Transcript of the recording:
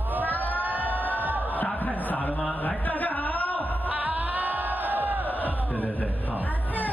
大家看傻了吗？来，大家好。对对对，好。